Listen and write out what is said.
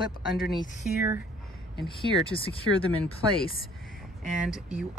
Clip underneath here and here to secure them in place. And you